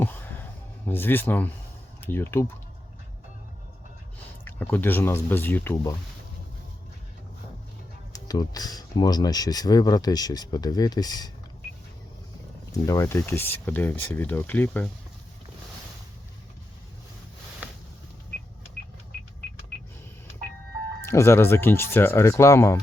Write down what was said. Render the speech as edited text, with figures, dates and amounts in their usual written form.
Звісно, YouTube. А куди ж у нас без YouTube? Тут можна щось вибрати, щось подивитись. Давайте якісь подивимося відеокліпи. Зараз закінчиться реклама.